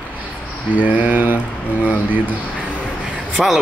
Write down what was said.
Viana, dando uma lida. Fala.